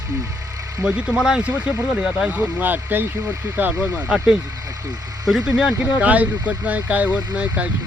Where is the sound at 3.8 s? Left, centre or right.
Right.